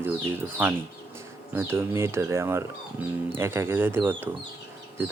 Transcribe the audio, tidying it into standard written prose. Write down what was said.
যেহেতু ফানি, নয়তো মেয়েটারে আমার একা একা যাইতে পারতো। যেহেতু।